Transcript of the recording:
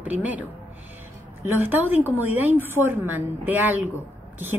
Primero, los estados de incomodidad informan de algo que